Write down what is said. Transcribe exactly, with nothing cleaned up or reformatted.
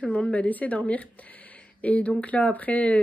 Tout le monde m'a laissé dormir. Et donc là, après,